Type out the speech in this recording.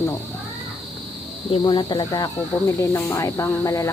Hindi muna talaga ako bumili ng mga ibang malalaki.